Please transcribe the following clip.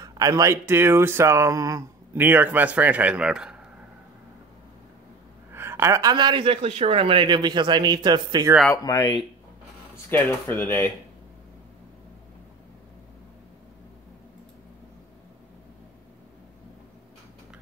I might do some New York Mets franchise mode. I'm not exactly sure what I'm going to do because I need to figure out my schedule for the day.